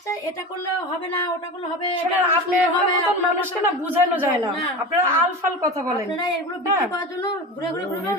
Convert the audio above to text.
এটা করলে হবে না, ওটা করলে হবে, এটা করলে শোনেন, আপনি সুন্দর হবে, মতন মানুষকে না বোঝানো যায় না, আপনারা আলফাল কথা বলেন। আপনারা এগুলো বিক্রি করার জন্য ঘুরে ঘুরে ঘুরে ঘুরে।